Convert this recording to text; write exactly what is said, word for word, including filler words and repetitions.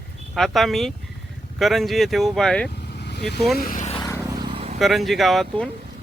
आता मी करंजी येथे उभा आहे. इथून करंजी गावातून.